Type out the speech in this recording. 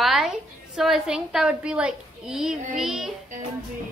So I think that would be like E V. N V.